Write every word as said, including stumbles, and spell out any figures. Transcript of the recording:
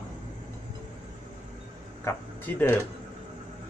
กลับที่เดิม